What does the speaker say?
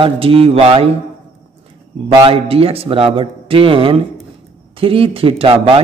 dy by dx बराबर tan 3 theta by.